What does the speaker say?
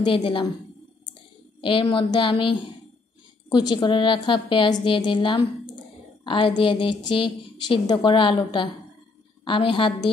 দিয়ে দিলাম। এর মধ্যে আমি কুচি করে রাখা পেঁয়াজ দিয়ে দিলাম আর দিয়ে দিচ্ছি সিদ্ধ করা আলুটা। আমি হাত দিয়ে।